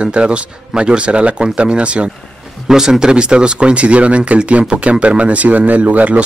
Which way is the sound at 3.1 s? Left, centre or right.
Right.